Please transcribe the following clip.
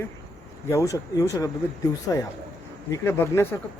येऊ शकता तुम्ही दिवसा या. इकडे बघण्यासारखं.